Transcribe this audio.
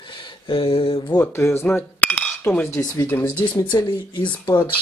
Вот, значит, что мы здесь видим? Здесь мицелий из-под